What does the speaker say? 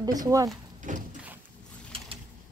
This one.